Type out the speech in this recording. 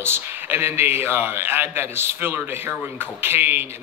And then they add that as filler to heroin, cocaine.